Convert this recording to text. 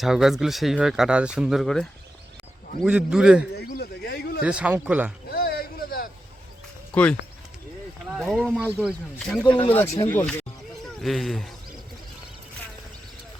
ঝাউ গাছগুলো সেইভাবে কাটা আছে সুন্দর করে। ওই যে দূরে এই যে শামুক খোলা কই? বড় বড় মাল তো ওইখানে। শ্যাঙ্কল গুলো দেখ, শ্যাঙ্কল। এই যে।